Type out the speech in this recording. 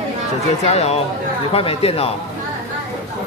姐姐加油，你快没电了。